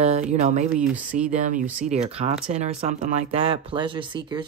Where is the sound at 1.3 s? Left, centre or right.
Right.